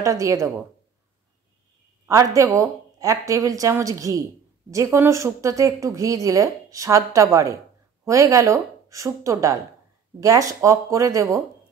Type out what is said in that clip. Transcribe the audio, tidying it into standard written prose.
দিয়ে দেবো। আর দেব 1 টেবিল চামচ ঘি। যে কোনো শুক্তোতে একটু ঘি দিলে স্বাদটা বাড়ে। হয়ে গেল শুক্তো ডাল। গ্যাস অফ করে দেব।